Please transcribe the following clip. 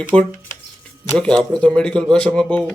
Report જો કે આપણે તો મેડિકલ ભાષામાં બહુ.